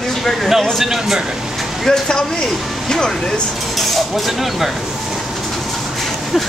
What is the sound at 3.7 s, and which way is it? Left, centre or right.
Speech, centre.